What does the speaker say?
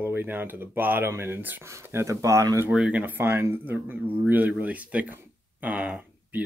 All the way down to the bottom, and at the bottom is where you're going to find the really, really thick